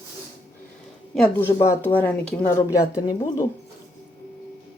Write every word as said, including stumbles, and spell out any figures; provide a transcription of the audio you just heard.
Я дуже багато вареників наробляти не буду.